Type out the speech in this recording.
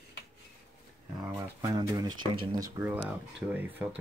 What I was planning on doing is changing this grill out to a filter.